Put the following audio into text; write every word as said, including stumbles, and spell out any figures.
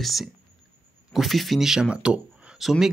Person go fit finish am at all. So make.